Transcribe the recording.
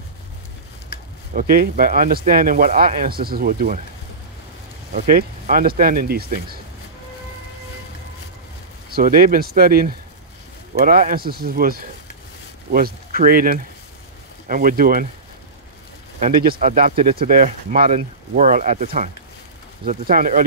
Okay, by understanding what our ancestors were doing. Okay, understanding these things. So they've been studying what our ancestors was creating and were doing, and they just adapted it to their modern world at the time. Because at the time, the early